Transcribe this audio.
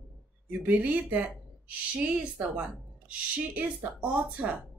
You believe that she is the one, she is the author.